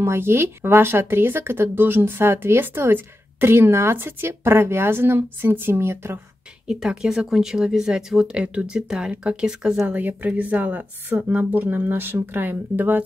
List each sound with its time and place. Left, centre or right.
0.0 s speech: right
6.7 s speech: centre
9.9 s a woman's voice: right